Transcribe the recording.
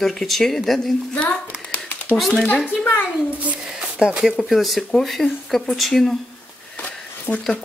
Помидорки черри, да, Дин? Да. Вкусные, да? Они такие маленькие. Так, я купила себе кофе, капучино. Вот такой.